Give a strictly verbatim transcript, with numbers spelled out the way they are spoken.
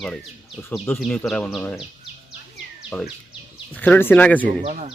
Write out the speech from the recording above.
পালাইছে। ওই শব্দ শুনে তারা মনে হয় পালাইছে। খেলোয়াড় চিনা গেছে নি?